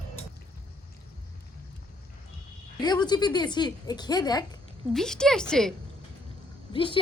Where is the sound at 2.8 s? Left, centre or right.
Centre.